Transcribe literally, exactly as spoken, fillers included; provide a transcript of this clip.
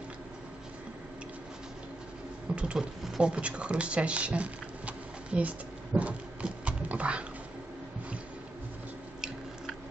Вот тут вот попочка хрустящая есть. Опа.